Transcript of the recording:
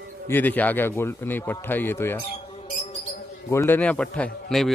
ये देखिए आ गया गोल्ड, नहीं पट्टा है ये तो यार, गोल्डन है या पट्टा है? नहीं।